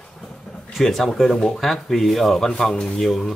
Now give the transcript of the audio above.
Chuyển sang một cây đồng bộ khác vì ở văn phòng nhiều.